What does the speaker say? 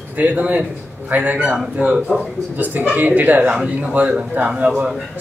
त्यो एकदमै फाइदा कि हाम्रो त्यो जस्तो कि केही डेटाहरू हामीले लिनु पऱ्यो भने त हामीले अब।